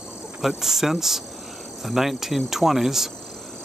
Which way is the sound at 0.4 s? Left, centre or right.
Centre.